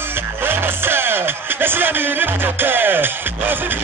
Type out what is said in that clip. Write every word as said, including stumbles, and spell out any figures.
Ɔsɛ, yɛsi yɛ mi ni ma jɛ kɛ.